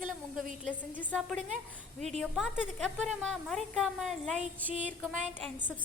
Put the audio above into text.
உங்கள் வீட்டில் செஞ்சு சாப்பிடுங்க. வீடியோ பார்த்ததுக்கு அப்புறமா மறக்காமல் like, share, comment and